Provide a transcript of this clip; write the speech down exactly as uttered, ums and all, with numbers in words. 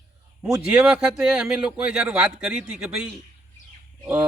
હું જે વખતે અમે લોકોએ જ્યારે વાત કરી હતી કે ભાઈ.